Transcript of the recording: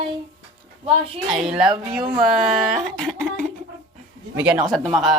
Washi. I love you, ma. Bigyan ako sa tumaka.